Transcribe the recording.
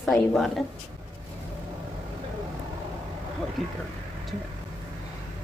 5 ആണ്.